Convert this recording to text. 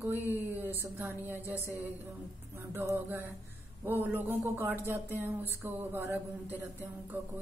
कोई सुविधा नहीं है। जैसे डॉग है, वो लोगों को काट जाते हैं, उसको आवारा घूमते रहते हैं, उनका कोई।